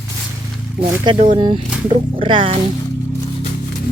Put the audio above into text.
เหมือนกระโดนรุกราน